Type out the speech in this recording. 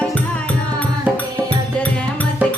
आन के, अज्ज रहमत।